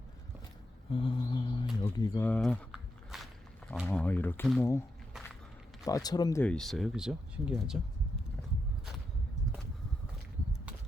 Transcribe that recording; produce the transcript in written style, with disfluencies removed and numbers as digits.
여기가 이렇게 뭐 바처럼 되어 있어요. 그죠? 신기하죠?